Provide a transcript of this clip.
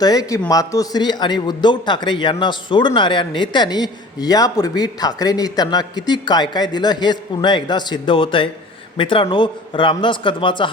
की मातोश्री आणि उद्धव ठाकरे यांना सोडणाऱ्या नेत्यांनी यापूर्वी ठाकरेंनी त्यांना किती काय काय दिलं हेच पुन्हा एकदा सिद्ध होत आहे. मित्रांनो, रामदास कदमाचा.